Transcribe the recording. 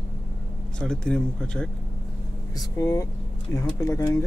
3.5 mm का Jack, इसको यहाँ पे लगाएंगे।